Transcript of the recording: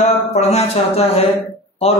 पढ़ना चाहता है और।